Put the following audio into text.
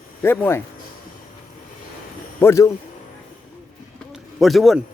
เก็บมวย บนสูง บนสูงบน